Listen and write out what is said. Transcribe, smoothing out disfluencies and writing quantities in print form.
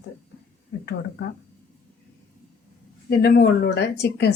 ഇട്ട് കൊടുക്കാം. ഇതിന്റെ മുകളിലൂടെ ചിക്കൻ.